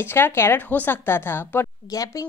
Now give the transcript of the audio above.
इसका कैरेट हो सकता था, पर गैपिंग।